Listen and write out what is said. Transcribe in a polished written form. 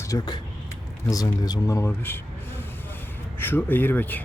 Sıcak. Yaz ayındayız, ondan olabilir. Şu airbag.